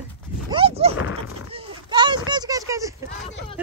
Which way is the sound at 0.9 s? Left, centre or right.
Left.